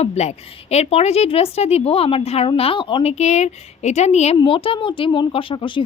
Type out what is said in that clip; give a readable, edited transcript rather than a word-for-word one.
Black. এরপরে যে ড্রেসটা দিব, আমার ধারণা অনেকের এটা নিয়ে মোটামুটি মন কষাকষি।